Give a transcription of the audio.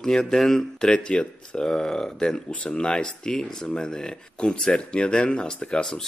Ден. Третият ден, 18-ти, за мен е концертния ден. Аз така съм си